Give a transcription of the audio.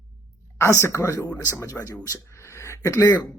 આ શીખવા જેવું ને સમજવા જેવું છે. એટલે.